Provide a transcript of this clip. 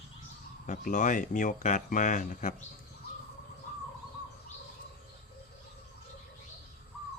หลักร้อยมีโอกาสมานะครับ